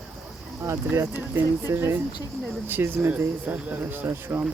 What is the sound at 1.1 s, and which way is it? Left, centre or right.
Speech, right.